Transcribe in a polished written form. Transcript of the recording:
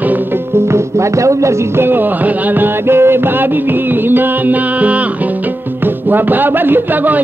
Badawuda Sisoko halala de babi bi mana. Wa Baba Sisoko.